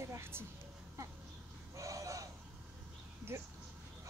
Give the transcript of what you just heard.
C'est parti. 1, 2.